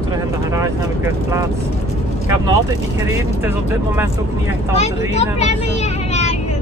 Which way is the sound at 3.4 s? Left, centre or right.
Centre.